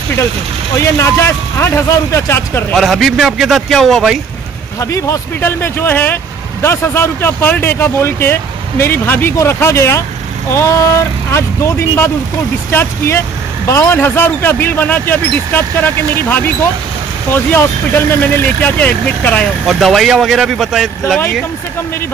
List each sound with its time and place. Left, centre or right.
0.7 s speech: left
2.7 s speech: centre
4.7 s speech: left
5.4 s speech: left
19.6 s speech: centre